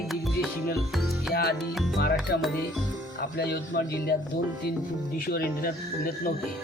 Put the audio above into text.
जीबीचे signal याआधी महाराष्ट्रामध्ये आपल्या यवतमाळ जिल्ह्यात 2-3 फूट डिशवर अँटेना मिळत नव्हते.